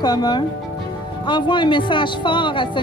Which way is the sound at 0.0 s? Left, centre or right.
Centre.